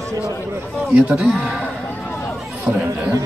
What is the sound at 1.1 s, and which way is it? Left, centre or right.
Speech, centre.